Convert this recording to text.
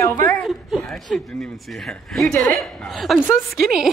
Over? I actually didn't even see her. You did it? No. I'm so skinny.